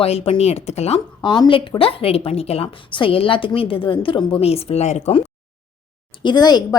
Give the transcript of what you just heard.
Boil பண்ணி எடுத்துக்கலாம். Omelette கூட ரெடி பண்ணிக்கலாம். ஸோ எல்லாத்துக்குமே இது வந்து ரொம்பவுமே யூஸ்ஃபுல்லாக இருக்கும். இதுதான் எக்.